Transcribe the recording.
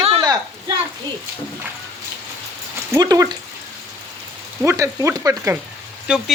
तुला. जाते. उठ उठ उठ उठ पटकन. तो.